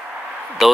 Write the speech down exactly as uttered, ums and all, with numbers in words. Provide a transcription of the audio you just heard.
Those